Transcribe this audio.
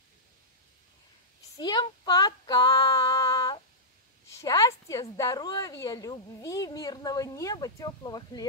Всем пока! Счастья, здоровья, любви, мирного неба, теплого хлеба.